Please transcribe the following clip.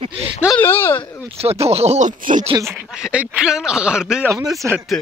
Nədir? Sifətə bax, Allah çəkmesin. Ekran ağardı ya, bu nə sifətdir?